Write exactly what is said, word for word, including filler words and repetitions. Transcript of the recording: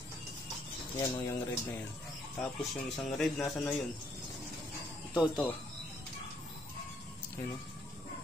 Yan o, yung red na yan. Tapos yung isang red, nasa na yun? Ito, ito. Ayan o.